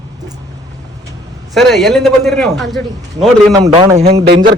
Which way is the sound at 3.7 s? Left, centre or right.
Centre.